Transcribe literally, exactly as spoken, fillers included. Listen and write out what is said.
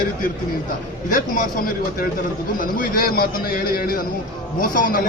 ರೀತಿ ಇರ್ತೀನಿ ಅಂತ. ಇದೇ ಕುಮಾರಸ್ವಾಮಿ ಅವರು ಇವತ್ತು ಹೇಳ್ತಾರಂಥದ್ದು, ನನಗೂ ಇದೇ ಮಾತನ್ನ ಹೇಳಿ ಹೇಳಿ ನನಗೂ ಮೋಸವನ್ನ.